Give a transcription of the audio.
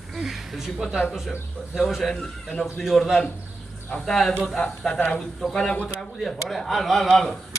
Χρυσιπότατος Θεός εν οχθή Ιορδάν. Αυτά εδώ τα τραγούδια, το κάνω εγώ τραγούδια. Ωραία, άλλο, άλλο, άλλο.